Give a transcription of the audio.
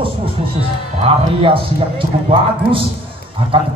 Variasi yang cukup bagus akan.